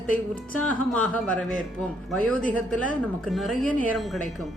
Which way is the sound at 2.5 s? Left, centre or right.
Left.